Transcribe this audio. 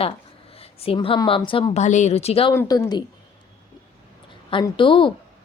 సింహం మాంసం భలే రుచిగా ఉంటుంది అంటూ.